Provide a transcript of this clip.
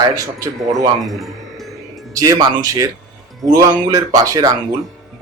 পায়ের সবচেয়ে বড় আঙ্গুল। যে মানুষের বুড়ো আঙ্গুলের পাশের আঙ্গুল।